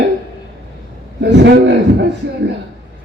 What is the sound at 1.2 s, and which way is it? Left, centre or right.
Speech, right.